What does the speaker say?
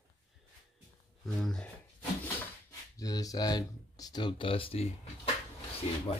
The other side, still dusty. See it much.